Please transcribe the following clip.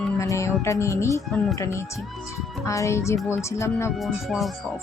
মানে ওটা নিয়ে নিই, অন্যটা নিয়েছি। আর এই যে বলছিলাম না বোন।